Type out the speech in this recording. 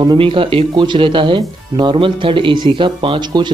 Economy का एक coach रहता है, normal third AC का 5 कोच।